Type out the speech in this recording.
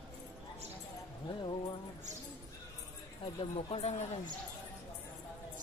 ಯವ್ವ, ಅಲ್ಲಿ ಮಕ್ಕೊಂಡಂಗ.